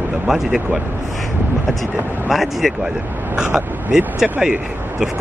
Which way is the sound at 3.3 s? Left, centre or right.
Centre.